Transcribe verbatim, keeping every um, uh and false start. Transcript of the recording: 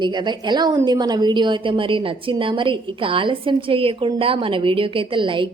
కదా. ఎలా ఉంది మన వీడియో అయితే మరి నచ్చిందా? మరి ఇక ఆలస్యం చేయకుండా మన వీడియోకి అయితే లైక్.